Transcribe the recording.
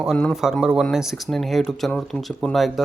Unknown farmer 1969 ह्या YouTube चॅनलवर तुमचे पुन्हा एकदा.